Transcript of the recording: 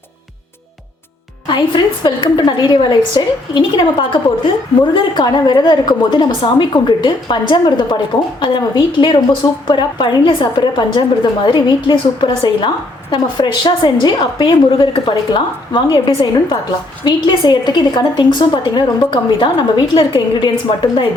Hi friends, welcome to Nadhirewa lifestyle. இன்றைக்கி நம்ம பார்க்க போகிறது முருகருக்கான விரதம் இருக்கும்போது நம்ம சாமி கும்பிட்டுட்டு பஞ்சாமிர்தம் படைப்போம். அது நம்ம வீட்டிலே ரொம்ப சூப்பராக பழனியில் சாப்பிட்ற பஞ்சாமிர்தம் மாதிரி வீட்டிலே சூப்பராக செய்யலாம். நம்ம ஃப்ரெஷ்ஷாக செஞ்சு அப்பயே முருகருக்கு படைக்கலாம். வாங்க எப்படி செய்யணும்னு பார்க்கலாம். வீட்டிலே செய்யறதுக்கு இதுக்கான திங்ஸும் பார்த்தீங்கன்னா ரொம்ப கம்மி தான். நம்ம வீட்டில் இருக்க இன்க்ரீடியன்ஸ் மட்டும்தான்.